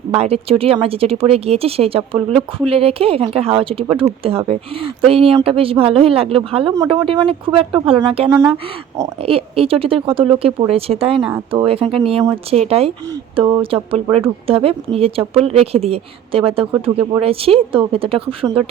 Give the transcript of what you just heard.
বাইরের চটি, আমরা যে চটি পরে গিয়েছি সেই চপ্পলগুলো খুলে রেখে এখানকার হাওয়া চটি পরে ঢুকতে হবে। তো এই নিয়মটা বেশ ভালোই লাগলো, ভালো মোটামুটি, মানে খুব একটা ভালো না, কেননা এই চটিতে কত লোকে পড়েছে, তাই না? তো এখানকার নিয়ম হচ্ছে এটাই, তো চপ্পল পরে ঢুকতে হবে নিজের চপ্পল রেখে দিয়ে। তো এবার তখন ঢুকে পড়েছি, তো ভেতরটা খুব সুন্দর।